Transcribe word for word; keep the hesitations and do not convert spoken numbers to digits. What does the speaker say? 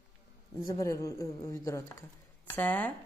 Забери ру- е, від ротика. Це.